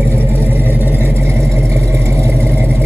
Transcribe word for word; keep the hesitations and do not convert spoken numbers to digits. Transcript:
(no speech)